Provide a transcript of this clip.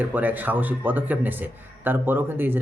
পর এক সাহসী পদক্ষেপ নিয়েছে, তারপরেও কিন্তু।